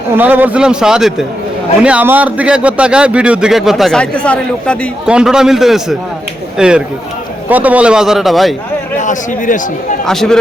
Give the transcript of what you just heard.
ওনারা বলছিলাম চা দিতে, উনি আমার দিকে একবার তাকায়, ভিডিওর দিকে একবার তাকায়, কণ্ঠটা মিলতে হয়েছে এই আর কি। কত বলে বাজার এটা ভাই? 80 82। 80।